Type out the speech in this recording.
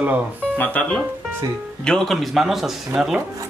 ¿Matarlo? Sí. ¿Yo con mis manos asesinarlo?